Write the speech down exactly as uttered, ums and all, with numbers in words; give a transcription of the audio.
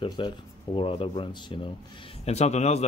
Tech over other brands, you know. And something else that